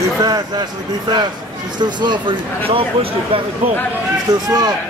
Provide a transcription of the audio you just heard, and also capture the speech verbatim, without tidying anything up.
Be fast, Ashley. Be fast. She's too slow for you. It's all push it back and boom. She's too slow.